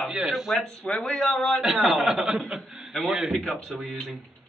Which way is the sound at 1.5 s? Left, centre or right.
Centre.